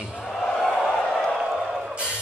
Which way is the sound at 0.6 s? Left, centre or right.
Centre.